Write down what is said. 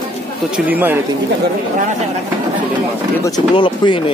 75 ini tingginya. 75. Ini 70 lebih ini.